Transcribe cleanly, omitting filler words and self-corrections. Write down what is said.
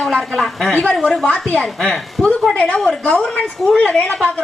இருக்கலாம். இவர் ஒரு வாத்தியார். புதுக்கோட்டையில ஒரு கவர்மெண்ட் ஸ்கூல்ல வேலை பார்க்கிற.